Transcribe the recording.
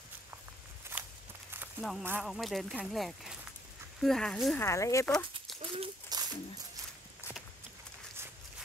น้องหมาออกมาเดินครั้งแรก ฮือฮา ฮือฮาเลยเอปะ